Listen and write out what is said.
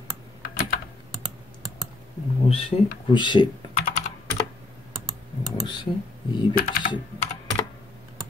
이것이 90, 이것이 210.